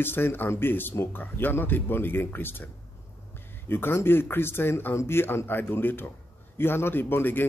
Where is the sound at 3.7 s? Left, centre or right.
Left.